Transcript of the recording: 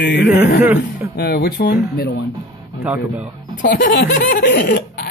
Which one? Middle one. Taco Bell.